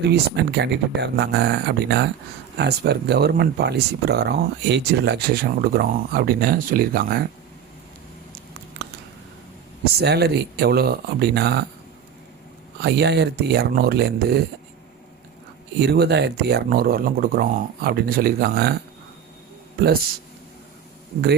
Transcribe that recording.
Serviceman கேண்டிடேட்டாக இருந்தாங்க அப்படின்னா, as per government policy பிரகாரம் ஏஜ் ரிலாக்ஸேஷன் கொடுக்குறோம் அப்படின்னு சொல்லியிருக்காங்க. சேலரி எவ்வளோ அப்படின்னா, 5200லேருந்து 20,200 வரலும் கொடுக்குறோம் அப்படின்னு சொல்லியிருக்காங்க. ப்ளஸ்.